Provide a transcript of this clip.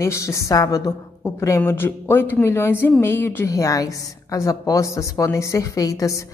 Neste sábado, o prêmio de 8,5 milhões de reais. As apostas podem ser feitas.